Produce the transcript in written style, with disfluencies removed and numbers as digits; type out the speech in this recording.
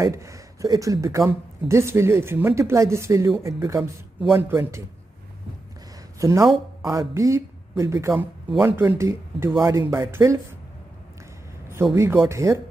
So it will become this value. If you multiply this value, it becomes 120. So now RB will become 120 dividing by 12. So we got here.